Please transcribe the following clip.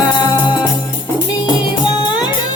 నీ.